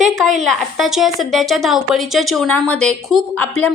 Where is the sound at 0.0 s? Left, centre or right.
Centre.